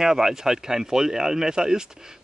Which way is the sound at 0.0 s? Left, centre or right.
Centre.